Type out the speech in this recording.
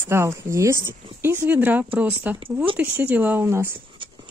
Стал есть из ведра просто. Вот и все дела у нас.